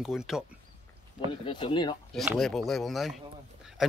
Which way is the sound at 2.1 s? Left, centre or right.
Centre.